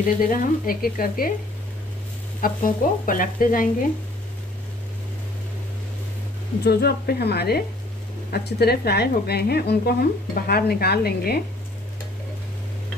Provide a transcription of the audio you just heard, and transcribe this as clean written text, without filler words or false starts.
धीरे धीरे हम एक एक करके अप्पों को पलटते जाएंगे। जो जो अप्पे हमारे अच्छी तरह फ्राई हो गए हैं उनको हम बाहर निकाल लेंगे।